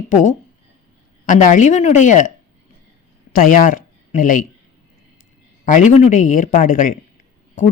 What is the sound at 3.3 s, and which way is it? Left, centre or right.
Speech, left.